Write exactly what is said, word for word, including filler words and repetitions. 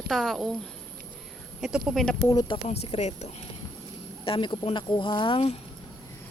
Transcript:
Tao. Ito po, may napulot akong sikreto. Dami ko pong nakuhang.